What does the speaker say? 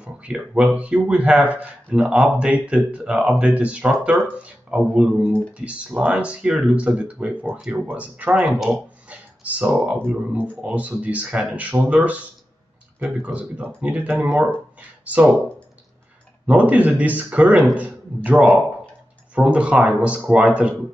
From here? Well, here we have an updated structure. I will remove these lines here. It looks like the wave 4 here was a triangle. So I will remove also these head and shoulders, okay, because we don't need it anymore. So notice that this current drop from the high was quite a